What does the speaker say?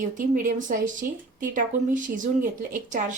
होती मीडियम साईजची, ती टाकून मी शिजून घेतले एक 4.